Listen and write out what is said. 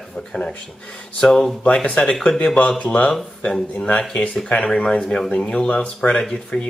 Of a connection. So, like I said, it could be about love, and in that case, it kind of reminds me of the new love spread I did for you.